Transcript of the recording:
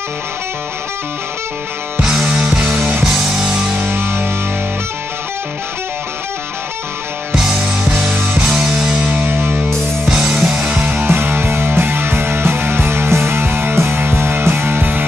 (no speech)